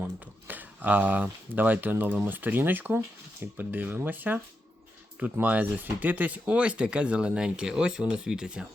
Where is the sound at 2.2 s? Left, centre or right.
Right.